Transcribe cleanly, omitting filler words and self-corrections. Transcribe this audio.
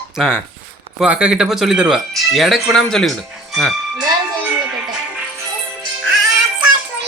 ஆ, இப்போ அக்கா கிட்ட போய் சொல்லி தருவா. எடக்கு பண்ணாமல் சொல்லிவிடு. ஆ. வேலை செய்ய போயிட்டேன்.